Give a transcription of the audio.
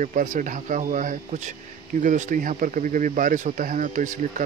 Paper से ढका हुआ है कुछ, क्योंकि दोस्तों यहाँ पर कभी कभी बारिश होता है ना, तो इसलिए।